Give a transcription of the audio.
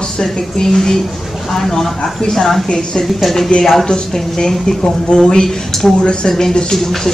Che quindi acquistano anche servizi alberghieri alto spendenti con voi, pur servendosi di un